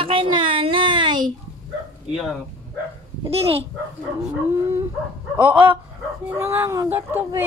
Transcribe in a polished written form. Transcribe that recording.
Kay nanay. Iya. Hindi ni. Oo. May nangangagat ka, be.